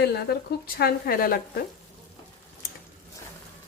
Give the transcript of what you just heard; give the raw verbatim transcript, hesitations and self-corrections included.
ना तर खूप छान खायला लागतं.